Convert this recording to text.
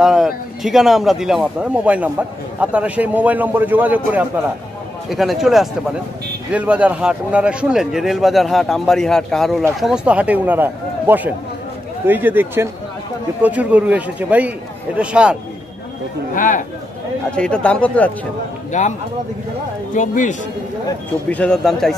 ঠিকানা আমরা দিলাম আপনাদের, মোবাইল নাম্বার, আপনারা সেই মোবাইল নম্বরে যোগাযোগ করে আপনারা এখানে চলে আসতে পারেন। রেলবাজার হাট, ওনারা শুনলেন যে রেলবাজার হাট, আমবাড়ি হাট, কাহারোল হাট, সমস্ত হাটে ওনারা বসেন। তো এই যে দেখছেন যে প্রচুর গরু এসেছে। ভাই, এটা ষাঁড়? হ্যাঁ। আচ্ছা, এটার দাম কত যাচ্ছে? দাম 24। 24,000 দাম চাইছে।